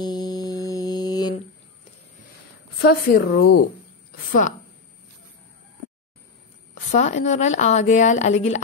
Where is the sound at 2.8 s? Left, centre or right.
Left.